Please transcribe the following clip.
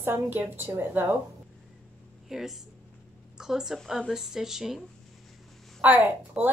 Some give to it though. Here's close-up of the stitching. Alright,